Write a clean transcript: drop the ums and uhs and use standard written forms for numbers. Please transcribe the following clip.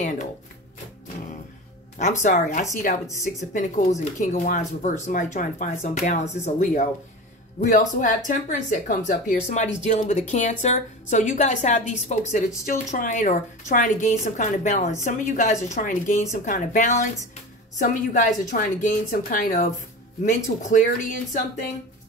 Handle. I'm sorry. I see that with the Six of Pentacles and the King of Wands reversed. Somebody trying to find some balance. It's a Leo. We also have Temperance that comes up here. Somebody's dealing with a Cancer. So you guys have these folks that are still trying or trying to gain some kind of balance. Some of you guys are trying to gain some kind of balance. Some of you guys are trying to gain some kind of mental clarity in something.